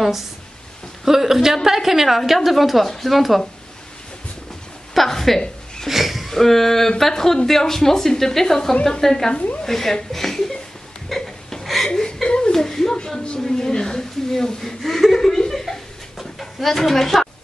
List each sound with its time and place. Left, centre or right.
1.0 s a woman's voice: centre
4.9 s a woman's voice: centre
5.9 s a sound: centre
6.3 s a woman's voice: centre
10.1 s a sound: centre
11.6 s chuckle: centre
11.9 s chuckle: centre
12.5 s a sound: centre
13.5 s chuckle: centre